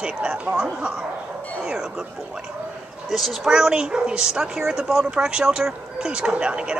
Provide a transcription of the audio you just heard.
Take that long, huh? You're a good boy. This is Brownie. He's stuck here at the Boulder Park Shelter. Please come down and get